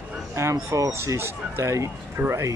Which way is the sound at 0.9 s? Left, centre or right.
Right.